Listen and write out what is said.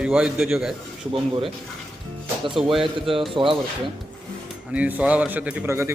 युवा उद्योजक आहे शुभम गोरे. तसं वय आहे त्याचं 16 वर्ष आणि 16 वर्षात त्याची प्रगती.